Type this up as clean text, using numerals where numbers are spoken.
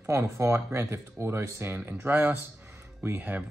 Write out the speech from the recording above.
Final Fight, Grand Theft Auto San Andreas. We have